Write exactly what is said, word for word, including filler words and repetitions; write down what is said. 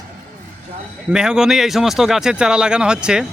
Mahogany এই সমস্ত গাছের চারা লাগানো হচ্ছে।